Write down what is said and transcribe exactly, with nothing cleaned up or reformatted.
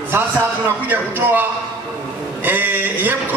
Sasa tunakuja kutoa eh, Yemco.